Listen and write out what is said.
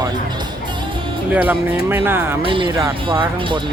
เรือลำนี้ไม่น่าไม่มีดาดฟ้าข้างบน